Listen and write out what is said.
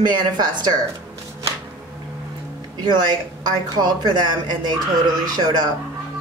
Manifestor. You're like, I called for them and they totally showed up.